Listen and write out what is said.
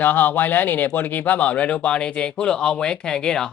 ဒါဟာဝိုင်လန်အနေနဲ့ပေါ်တူဂီဘက်မှာရိုနယ်ဒိုပါနေချိန်ခုလိုအောင်ပွဲခံခဲ့တာ။